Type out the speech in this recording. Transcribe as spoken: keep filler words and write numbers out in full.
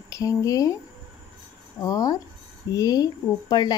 रखेंगे और ये ऊपर।